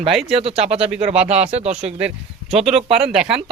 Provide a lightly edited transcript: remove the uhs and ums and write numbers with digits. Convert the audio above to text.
ভাই, যেহেতু চাপাচাপি করে বাধা আছে, দর্শকদের যতটুকু পারেন দেখান।